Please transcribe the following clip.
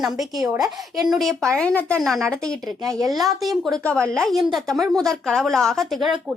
நம்பிக்கையோட என்னுடைய பயணத்தை நான் நடத்திக்கிட்டு இருக்கேன். எல்லாத்தையும் கொடுக்க வல்ல இந்த தமிழ் முதற் கடவுளாக திகழக்கூடிய.